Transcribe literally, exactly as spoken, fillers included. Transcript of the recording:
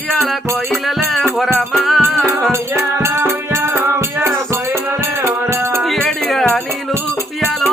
ఉయ్యాల కోయిలలే ఒరమా, ఏడిగా నీలు ఉయ్యాలో.